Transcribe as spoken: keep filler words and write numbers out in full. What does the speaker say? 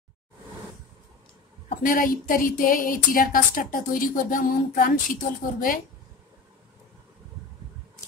আপনারা ইফতারিতে এই চিড়ার কাস্টার্ডটা তৈরি করবে, মন প্রাণ শীতল করবে।